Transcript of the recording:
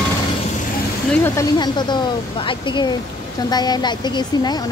ᱱᱩᱭ ᱦᱚᱸ ᱛᱟᱹᱞᱤᱧ ᱦᱟᱸᱜ ᱱᱤᱛᱚᱜ ᱫᱚ ᱟᱡ ᱛᱮᱜᱮ ᱪᱚᱸᱫᱟᱭᱟᱭ, ᱟᱡ ᱛᱮᱜᱮ ᱤᱥᱤᱱᱟᱭ᱾